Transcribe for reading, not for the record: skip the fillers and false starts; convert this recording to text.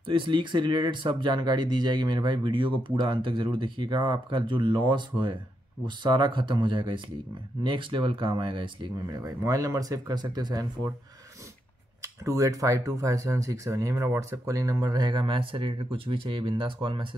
तो इस लीग से रिलेटेड सब जानकारी दी जाएगी मेरे भाई, वीडियो को पूरा अंत तक जरूर देखिएगा। आपका जो लॉस हो है वो सारा खत्म हो जाएगा इस लीग में, नेक्स्ट लेवल काम आएगा इस लीग में मेरे भाई। Mobile number save कर सकते हैं 7428525767, ये मेरा WhatsApp calling number रहेगा। मैच से रिलेटेड कुछ भी चाहिए बिंदास कॉल मैसेज।